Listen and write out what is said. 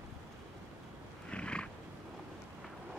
(no speech)